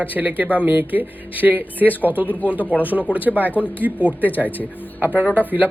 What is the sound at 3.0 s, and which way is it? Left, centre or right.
Speech, right.